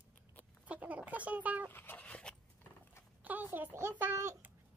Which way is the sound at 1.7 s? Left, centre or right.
Left.